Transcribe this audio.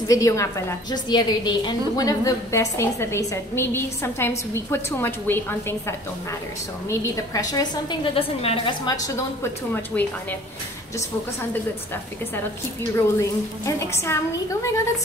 Video nga pala just the other day, and one of the best things that they said, maybe sometimes we put too much weight on things that don't matter. So maybe the pressure is something that doesn't matter as much, so don't put too much weight on it. Just focus on the good stuff because that'll keep you rolling. And exam week, oh my god, that's